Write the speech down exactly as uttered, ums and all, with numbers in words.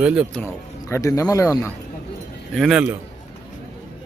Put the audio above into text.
వేలు చెప్తున్నావు. కట్టిందేమో లేవన్నా? ఎన్ని నెలలు?